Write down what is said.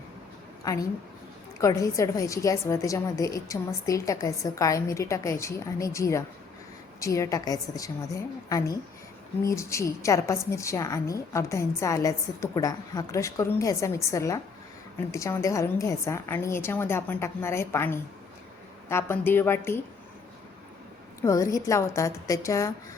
आणि कढई चढवायची गॅसवर, त्याच्यामध्ये एक चम्मच तेल टाकायचं, काळी मिरी टाकायची आणि जिरा टाकायचं त्याच्यामध्ये आणि मिरची 4-5 मिरच्या आणि अर्धा इंच आल्याचा तुकडा हा क्रश करून घ्यायचा मिक्सरला आणि त्याच्यामध्ये घालून घ्यायचा. आणि याच्यामध्ये आपण टाकणार आहे पाणी. तर आपण 1.5 वाटी वगैरे घेतला होता, तर त्याच्या.